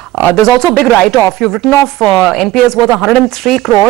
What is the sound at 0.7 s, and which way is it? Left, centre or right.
Speech, left.